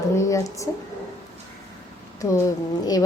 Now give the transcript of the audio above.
হয়ে যাচ্ছে। তো এবার।